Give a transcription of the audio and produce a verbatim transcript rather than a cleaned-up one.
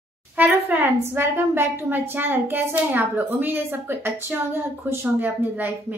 Hello friends, welcome back to my channel. कैसे हैं आप लोग? उम्मीद है सब कोई अच्छे होंगे और खुश होंगे अपनी लाइफ में।